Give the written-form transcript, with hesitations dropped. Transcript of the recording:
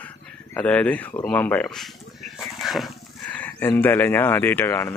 അതായത് ഉറുമാമ്പഴം. എന്തായാലും ഞാൻ ആദ്യമായിട്ടാണ് കാണുന്നത്.